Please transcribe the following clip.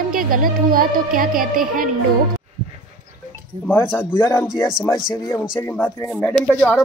के गलत हुआ तो क्या कहते हैं लोग। हमारे साथ बुधाराम जी है, समाज सेवी है, उनसे भी हम बात करेंगे। मैडम पे जो आरोप।